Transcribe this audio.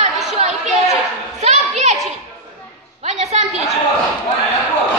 Еще и печень. Сам печень. Ваня, сам печень.